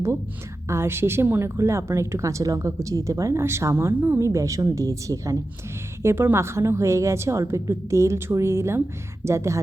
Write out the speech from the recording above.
আর শেষে মনে করলে আপনারা একটু কাঁচা লঙ্কা কুচি দিতে পারেন। আর সামান্য আমি বেসন দিয়েছি এখানে। এরপর মাখানো হয়ে গেছে, অল্প একটু তেল ছড়িয়ে দিলাম যাতে হাতে।